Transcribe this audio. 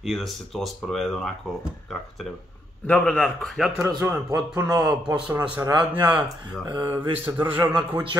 i da se to sprovede onako kako treba. Dobro, Darko, ja te razumem potpuno, poslovna saradnja, Da. Vi ste državna kuća.